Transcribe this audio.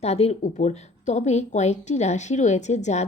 তাদের উপর। তবে কয়েকটি রাশি রয়েছে যা।